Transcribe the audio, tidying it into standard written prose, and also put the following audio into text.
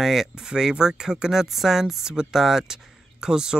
My favorite coconut scents with that Coastal